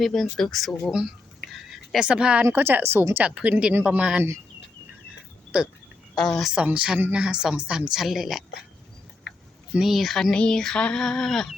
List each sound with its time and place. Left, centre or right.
0.0 s a woman's voice: centre
1.5 s a sound: centre
2.0 s speech: centre
2.4 s speech: right
3.2 s speech: centre
5.5 s speech: centre
6.1 s a woman's voice: centre
6.7 s a woman's voice: centre
9.7 s a woman's voice: centre
10.3 s female singing: centre